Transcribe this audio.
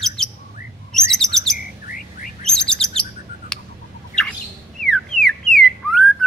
(no speech)